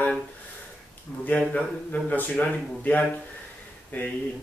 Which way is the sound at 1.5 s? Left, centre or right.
Left.